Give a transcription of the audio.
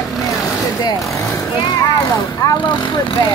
Now today with aloe foot bath.